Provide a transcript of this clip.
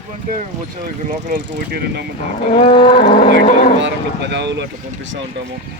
అంటే వచ్చే లోకల్ వాళ్ళకి ఒకటి రెండు అమ్ముతూ ఉంటాము. బయట వాళ్ళకి వారంలో 10 ఆవులు అట్లా పంపిస్తూ ఉంటాము.